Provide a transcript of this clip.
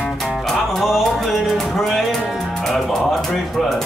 I'm hoping and praying that my heartbreak pride.